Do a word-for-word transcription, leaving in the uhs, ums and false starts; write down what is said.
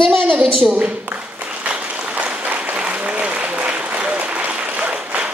Семеновичу.